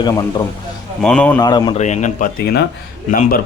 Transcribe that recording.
மன்றம் மனோ நாடக மன்றம் எங்கன்னு பார்த்தீங்கன்னா நம்பர்.